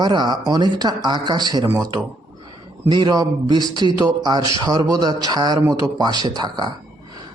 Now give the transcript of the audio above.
বাবারা অনেকটা আকাশের মতো, নীরব, বিস্তৃত আর সর্বদা ছায়ার মতো পাশে থাকা।